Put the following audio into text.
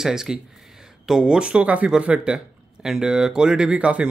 Size की। तो watch तो काफ़ी परफेक्ट है एंड क्वालिटी भी काफ़ी।